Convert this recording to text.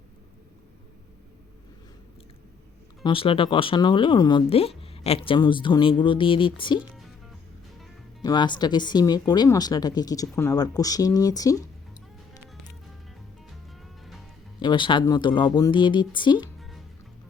মশলাটা কষানো হলে ওর মধ্যে 1 চামচ ধনে গুঁড়ো দিয়ে দিচ্ছি। এবার আঁচটাকে সিমে করে মশলাটাকে কিছুক্ষণ আবার কষিয়ে নিয়েছি। এবার স্বাদ মতো লবণ দিয়ে দিচ্ছি।